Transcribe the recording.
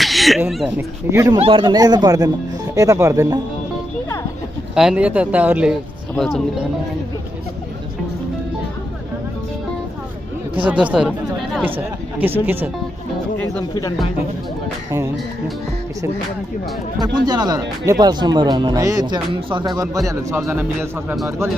हुन्छ नि, युट्युबमा पर्दैन, यता पर्दैन, यता पर्दैन। होइन, यता त अरूले थाहा पाउँछन् नि त। अनि के छ दोस्तहरू, के छ, के छ, के छ? एकदम fit and fine. के छ? कुन च्यानल हो? नेपाल नम्बर 1। ए, सब्सक्राइब गर्नु परिहाल्यो, सबजना मिलेर सब्सक्राइब नगरे कसले।